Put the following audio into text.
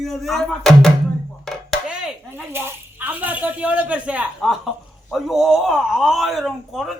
அம்மா தொட்டி. டேய், என்னய்யா? அம்மா தொட்டி எவ்வளவு பெருசு? ஐயோ, 1000 குடம்.